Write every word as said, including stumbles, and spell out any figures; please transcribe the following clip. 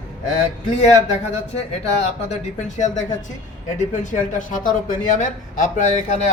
Clear দেখা যাচ্ছে। এটা আপনাদের ডিফারেন্সিয়াল দেখাচ্ছি। এই ডিফারেন্সিয়ালটা সতেরো পেনিয়ামের। আপনারা এখানে।